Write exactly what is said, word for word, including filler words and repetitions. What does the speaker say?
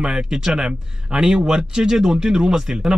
आहे, किचन आहे आणि वरचे जे दोन तीन रूम असतील त्यांना.